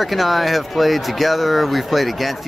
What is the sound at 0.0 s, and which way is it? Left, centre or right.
Speech, centre.